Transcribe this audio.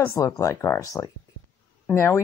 Does look like Arcely. Now we